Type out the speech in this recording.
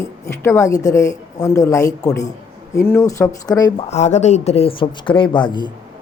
ಇಷ್ಟವಾಗಿದ್ದರೆ ಒಂದು ಲೈಕ್ ಕೊಡಿ. ಇನ್ನೂ ಸಬ್ಸ್ಕ್ರೈಬ್ ಆಗದೇ ಇದ್ದರೆ ಸಬ್ಸ್ಕ್ರೈಬ್ ಆಗಿ.